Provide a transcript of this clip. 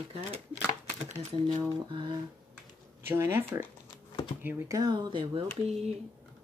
Up because of no joint effort. Here we go. There will be.